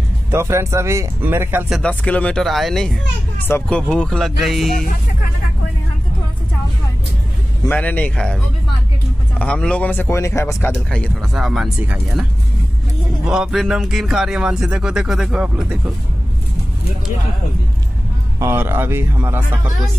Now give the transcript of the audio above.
तो फ्रेंड्स अभी मेरे ख्याल से 10 किलोमीटर आए नहीं है, सबको भूख लग गई। खाना का कोई नहीं, हम तो थोड़ा सा चावल खाए। मैंने नहीं खाया अभी, मार्केट में हम लोगों में से कोई नहीं खाया, बस काजल खाइए थोड़ा सा, मानसी खाइए ना। बाप रे नमकीन खा रही है मानसी, देखो देखो देखो आप लोग देखो। और अभी हमारा सफर कुछ।